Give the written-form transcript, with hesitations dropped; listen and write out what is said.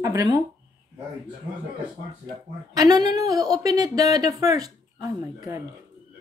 Abre mo? Là, it's close, la casserole, c'est la poêle. Ah, no. Open it the first. Oh my God.